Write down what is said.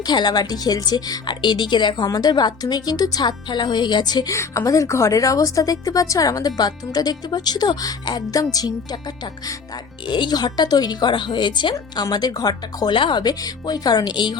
খেলাবাটি খেলছে। আর এদিকে দেখো আমাদের বাথরুমে কিন্তু ছাদ ফেলা হয়ে গেছে। আমাদের ঘরের অবস্থা দেখতে পাচ্ছ আর আমাদের বাথরুমটা দেখতে পাচ্ছ তো, একদম ঝিনটাকাটাক। তার এই ঘরটা তৈরি করা হয়েছে, আমাদের ঘরটা খোলা হবে ওই কারণে এই।